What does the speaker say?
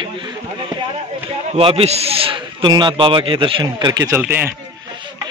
वापिस तुंगनाथ बाबा के दर्शन करके चलते हैं।